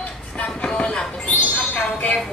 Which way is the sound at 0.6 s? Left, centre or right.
Centre.